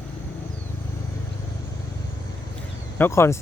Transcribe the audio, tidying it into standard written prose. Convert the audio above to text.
นคร